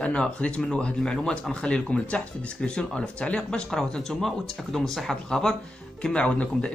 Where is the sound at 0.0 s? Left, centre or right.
Centre.